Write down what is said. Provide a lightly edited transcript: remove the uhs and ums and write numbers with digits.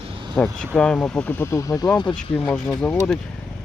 Так, чекаємо, поки потухнуть лампочки, можна заводити.